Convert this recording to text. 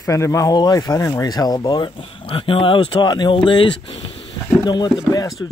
Offended my whole life. I didn't raise hell about it. You know, I was taught in the old days, don't let the bastards